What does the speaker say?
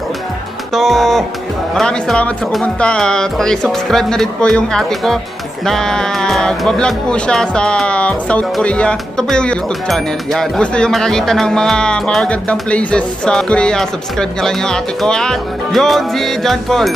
So, maraming salamat sa pumunta at paki-subscribe na rin po yung ate ko na nagba-vlog po siya sa South Korea. Ito po yung YouTube channel. Yan. Gusto nyo makakita ng mga magagandang places sa Korea, subscribe nyo lang yung ate ko. At yun si John Paul.